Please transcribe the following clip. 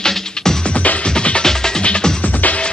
(no speech)